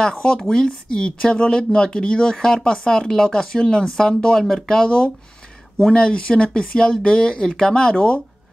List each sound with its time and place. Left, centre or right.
0.0 s speech: left
4.4 s speech: centre; by 8.2 s left